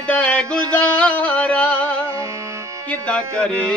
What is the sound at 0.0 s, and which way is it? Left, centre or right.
Music, centre.